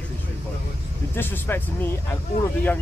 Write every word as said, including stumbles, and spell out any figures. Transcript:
You disrespected me and all of the young.